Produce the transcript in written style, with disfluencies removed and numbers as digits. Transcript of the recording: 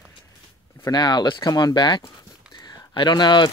For now, let's come on back. I don't know if